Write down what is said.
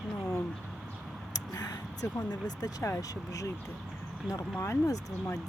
Ну, цього не вистачає, щоб жити нормально з двома.